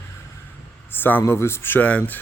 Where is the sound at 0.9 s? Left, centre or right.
Left.